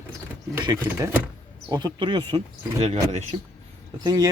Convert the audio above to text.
Bu şekilde oturtturuyorsun güzel kardeşim. Zaten.